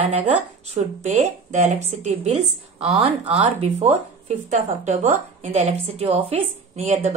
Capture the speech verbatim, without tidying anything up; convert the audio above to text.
Nagar should pay the electricity bills on or before fifth of October in the electricity office near the.